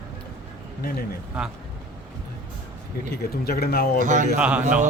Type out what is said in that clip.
नाही नाही नाही. हां. हे ठीक आहे, तुमच्याकडे नाव ऑलरेडी. हां, नाव.